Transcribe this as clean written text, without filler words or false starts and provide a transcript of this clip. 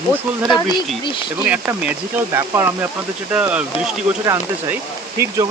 মুষলধারে বৃষ্টি। এবং একটা ম্যাজিক্যাল ব্যাপার আমি আপনাদের যেটা দৃষ্টিগোচরে আনতে চাই, ঠিক যখন।